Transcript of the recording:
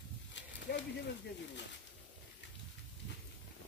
Gel bir şey.